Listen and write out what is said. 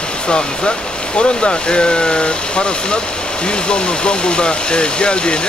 Sahamıza. Onun da parasının %10'unun Zonguldak'a geldiğini.